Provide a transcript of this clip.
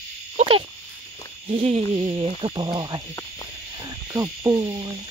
Okay. Yeah, good boy. Good boy.